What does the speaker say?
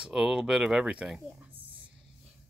A little bit of everything. Yes.